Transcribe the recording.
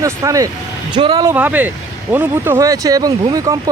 স্থানে জোরালোভাবে অনুভূত হয়েছে এবং ভূমিকম্প।